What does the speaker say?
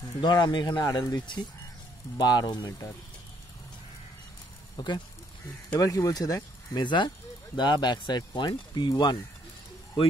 ধর আমি এখানে আরএল দিচ্ছি 12 মিটার। ওকে, এবার কি বলছে দেখ, measure the back sight point P1। ওই।